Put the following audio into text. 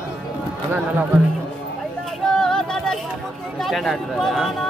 அண்ணா நல்லா உட்காரு. ஸ்டாண்ட் ஆட்டுறாரா?